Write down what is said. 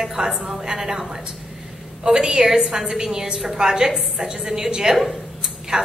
At Cosmo, and at Elmwood. Over the years, funds have been used for projects such as a new gym,